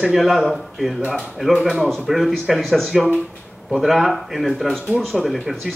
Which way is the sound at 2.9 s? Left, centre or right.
Centre.